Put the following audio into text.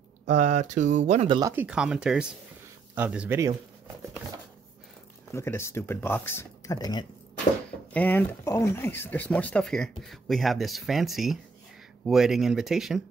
To one of the lucky commenters of this video. Look at this stupid box. God dang it. And, oh nice, there's more stuff here. We have this fancy wedding invitation.